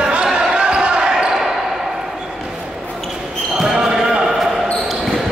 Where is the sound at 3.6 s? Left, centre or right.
Centre.